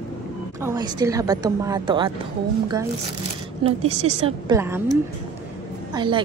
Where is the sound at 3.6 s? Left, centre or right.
Centre.